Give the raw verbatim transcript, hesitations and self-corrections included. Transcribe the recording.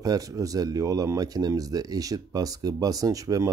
Özelliği olan makinemizde eşit baskı, basınç ve